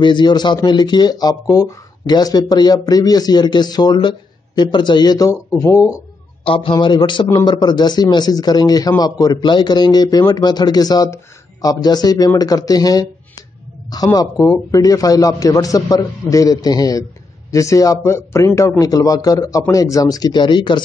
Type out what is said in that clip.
भेजिए और साथ में लिखिए आपको गैस पेपर या प्रीवियस ईयर के सोल्ड पेपर चाहिए, तो वो आप हमारे व्हाट्सएप नंबर पर जैसे ही मैसेज करेंगे हम आपको रिप्लाई करेंगे पेमेंट मेथड के साथ। आप जैसे ही पेमेंट करते हैं हम आपको PDF file आपके व्हाट्सएप पर दे देते हैं, जिसे आप प्रिंट आउट निकलवा कर अपने एग्जाम्स की तैयारी कर।